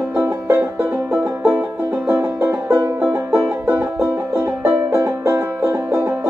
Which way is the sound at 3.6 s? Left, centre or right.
Right.